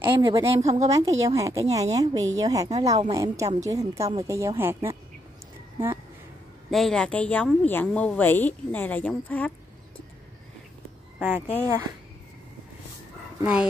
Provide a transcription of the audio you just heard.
Em thì bên em không có bán cây gieo hạt cả nhà nhé, vì gieo hạt nó lâu mà em trồng chưa thành công về cây gieo hạt đó. Đó. Đây là cây giống dạng mô vĩ, này là giống Pháp. Và cái này.